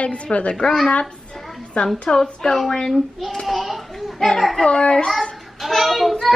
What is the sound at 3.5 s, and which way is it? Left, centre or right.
Speech, centre.